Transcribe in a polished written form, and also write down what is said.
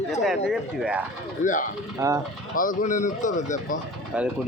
జత ఎంత చెప్తివా? 11 చెప్తా పెద్దప్ప. 11.